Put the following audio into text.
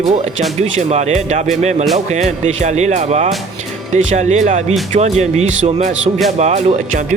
ဖို့အကြံပြုချင်ပါတယ်။ဒါပေမဲ့မလုပ်ခင်သေချာလေ့လာပါ။သေချာလေ့လာပြီးကျွမ်းကျင်ပြီးဆိုမှဆုံးဖြတ်ပါလို့အကြံပြု။